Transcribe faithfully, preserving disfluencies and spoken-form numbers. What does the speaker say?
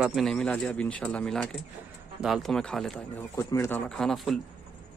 रात में नहीं मिला लिया, अभी इंशाल्लाह मिला के दाल तो मैं खा लेता है। देखो कोतमीर डाला खाना फुल।